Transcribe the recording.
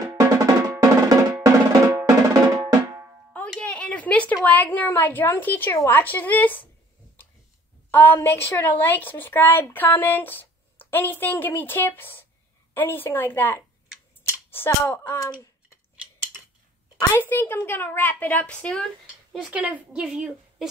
Oh yeah, and if Mr. Wagner, my drum teacher, watches this, make sure to like, subscribe, comment, anything, give me tips, anything like that. So, I think I'm gonna wrap it up soon. I'm just gonna give you this.